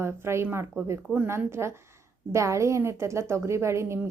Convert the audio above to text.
Fry ಮಾಡ್ಕೋಬೇಕು. ನಂತರ ಬ್ಯಾಳೆ ಏನಿರ್ತೈತಲ್ಲ, ತೊಗರಿ ಬ್ಯಾಳೆ ನಿಮ್ಗೆ.